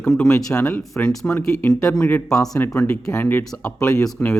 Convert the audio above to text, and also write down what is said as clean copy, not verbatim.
Welcome to my channel. Friends, మనకి intermediate pass అయినటువంటి candidates apply చేసుకునే